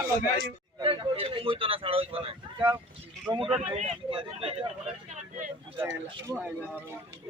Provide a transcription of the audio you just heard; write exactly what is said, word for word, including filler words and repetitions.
এরকম হইতো না, ছাড়া হইতো না।